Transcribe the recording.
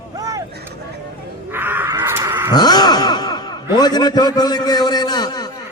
భోజన టోకన్లు ఇంకా ఎవరైనా.